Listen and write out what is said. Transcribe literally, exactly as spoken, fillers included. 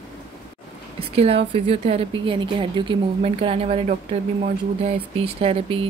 इसके अलावा फ़िज़ियोथेरेपी यानी कि हड्डियों की मूवमेंट कराने वाले डॉक्टर भी मौजूद हैं। Speech therapy.